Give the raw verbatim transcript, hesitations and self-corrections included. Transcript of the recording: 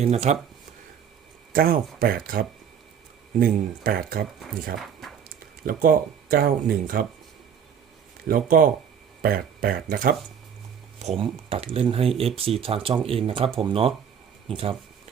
นะครับ เก้าแปด ครับ หนึ่งแปด ครับนี่ครับ แล้วก็ เก้าหนึ่ง ครับ แล้วก็ แปดแปด นะครับ ผมตัดเล่นให้ FC ทางช่องเองนะครับผมเนาะนี่ครับ